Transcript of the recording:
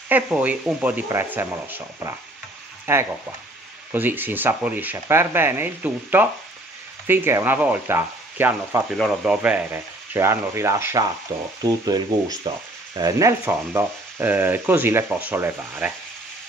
E poi un po' di prezzemolo sopra. Ecco qua. Così si insaporisce per bene il tutto, finché una volta che hanno fatto il loro dovere, cioè hanno rilasciato tutto il gusto nel fondo, così le posso levare.